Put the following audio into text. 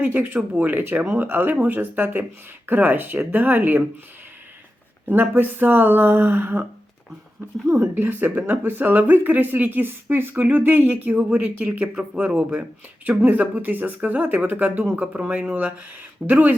Якщо боляче, але може стати краще. Далі написала, ну, для себе написала: викресліть із списку людей, які говорять тільки про хвороби, щоб не забутися сказати, бо така думка промайнула. Друзі,